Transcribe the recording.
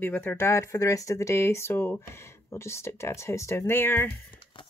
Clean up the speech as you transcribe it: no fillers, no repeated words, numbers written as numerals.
Be with her dad for the rest of the day, so we'll just stick Dad's house down there.